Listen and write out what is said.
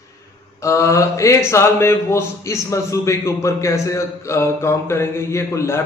एक साल में वो इस मंसूबे के ऊपर कैसे काम करेंगे, ये कोई लैब।